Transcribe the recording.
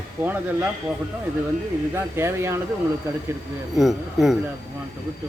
போனதெல்லாம் போகட்டும், இது வந்து இதுதான் தேவையானது உங்களுக்கு கிடைச்சிருக்கு. பகவான் தொகுத்து.